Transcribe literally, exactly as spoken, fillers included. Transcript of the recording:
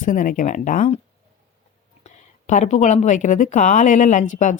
நினைக்க வேண்டாம். பருப்பு குழம்பு வைக்கிறது காலையில் லஞ்ச் பாக்ஸ்.